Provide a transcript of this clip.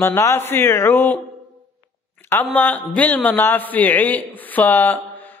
Manafi'u, amma bil manafi'i.